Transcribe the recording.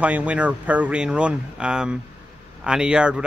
Time winner Peregrine Run. Any yard would